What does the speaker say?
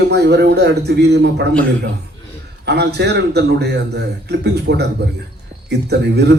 இவரை விட அடுத்து வீரியமாக படம் பண்ணியிருக்கலாம். ஆனால் சேரன் தன்னுடைய அந்த கிளிப்பிங்ஸ் போட்டார் பாருங்க, இத்தனை விருது.